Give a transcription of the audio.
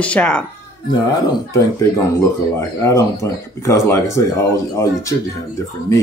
Child. No, I don't think they're gonna look alike. I don't think, because like I say, all your children have different needs.